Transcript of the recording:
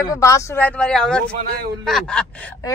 बात सुनाए तुम्हारी औरत। वो बनाए उल्लू।